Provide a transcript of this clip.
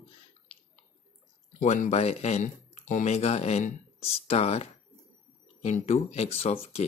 1 by n omega n star into x of k.